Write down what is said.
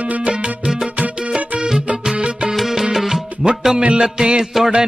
முட்டும் இல்லத்தே சொட.